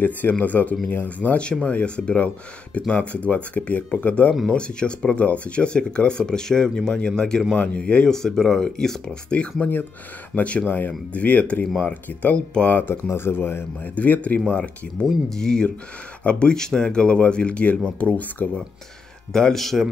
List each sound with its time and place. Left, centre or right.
0.0 s speech: left; by 8.2 s centre
8.2 s speech: centre; by 12.9 s left
13.1 s speech: left
13.8 s speech: left
15.2 s speech: centre; by 18.6 s left
19.3 s speech: centre